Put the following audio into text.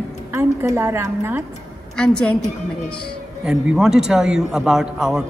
I'm Kala Ramnath. I'm Jayanti Kumaresh. And we want to tell you about our